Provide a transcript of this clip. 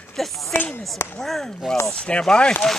The same as worms. Well, stand by.